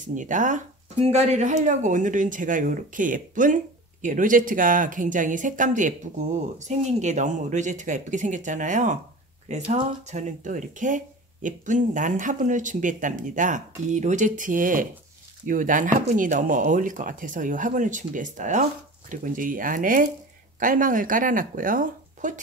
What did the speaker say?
있습니다. 분갈이를 하려고 오늘은 제가 이렇게 예쁜 로제트가 굉장히 색감도 예쁘고 생긴 게 너무 로제트가 예쁘게 생겼잖아요. 그래서 저는 또 이렇게 예쁜 난 화분을 준비했답니다. 이 로제트에 요 난 화분이 너무 어울릴 것 같아서 이 화분을 준비했어요. 그리고 이제 이 안에 깔망을 깔아놨고요.